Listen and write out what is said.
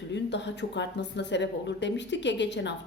Daha çok artmasına sebep olur demiştik ya geçen hafta.